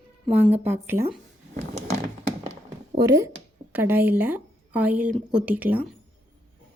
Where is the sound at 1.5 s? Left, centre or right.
Right.